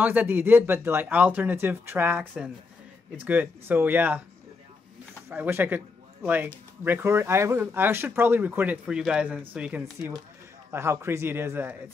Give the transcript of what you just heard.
Songs that they did, but like alternative tracks, and it's good. So yeah, I wish I could like record. I should probably record it for you guys, and so you can see like how crazy it is.